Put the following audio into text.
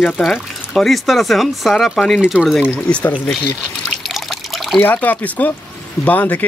जाता है। और इस तरह से हम सारा पानी निचोड़ देंगे, इस तरह से देखिए। या तो आप इसको बांध के।